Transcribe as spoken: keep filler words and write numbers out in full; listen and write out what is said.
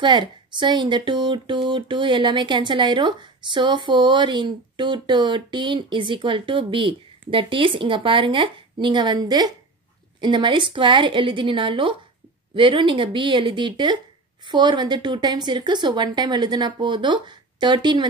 Square. So இந்த two two two எல்லாமே cancel ஆயிரும். So four into thirteen is equal to b. That is, இங்கே பாருங்கள், நீங்கள் வந்து இந்த மாதிரி ஸ்கொயர் எழுதினாலும் வெறும் நீங்கள் பி எழுதிட்டு ஃபோர் வந்து டூ டைம்ஸ் இருக்குது. So one time எழுதுனா போதும். தேர்ட்டீன்.